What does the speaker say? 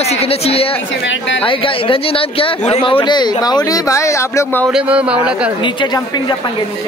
सीखना चाहिए। आई गंजी नाम क्या है? माउली। माउली भाई, आप लोग माउली में मावला कर। नीचे जंपिंग जपेंगे नीचे।